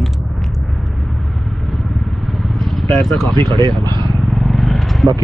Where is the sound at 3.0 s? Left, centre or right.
Centre.